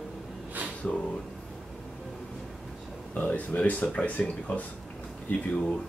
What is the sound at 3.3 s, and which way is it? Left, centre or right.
Speech, left.